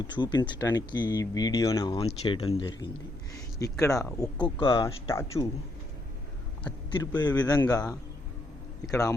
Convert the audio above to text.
చూపించడానికి ఈ వీడియోని ఆన్ చేయడం జరిగింది. ఇక్కడ ఒక్కొక్క స్టాచ్యూ అత్తిరిపోయే విధంగా ఇక్కడ.